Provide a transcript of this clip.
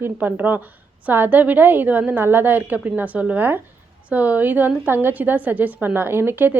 Clean பண்ணுறோம். So அதை விட இது வந்து நல்லா தான் இருக்குது அப்படின்னு நான் சொல்லுவேன். ஸோ இது வந்து தங்கச்சி தான் சஜஸ்ட் பண்ணா. எனக்கே.